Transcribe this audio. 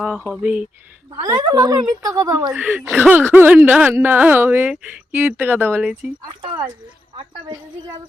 হবে। ভালোই তো লোকের মিথ্যা কথা বলছি। কখন রান্না হবে? কি মিথ্যে কথা বলেছি? 8টা বাজে, 8টা বেজেছে কি আমি।